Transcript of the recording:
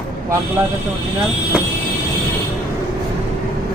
ওয়াল glass আছে original.